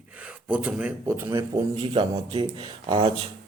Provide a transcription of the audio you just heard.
প্রথমে পঞ্জিকা মতে আজ।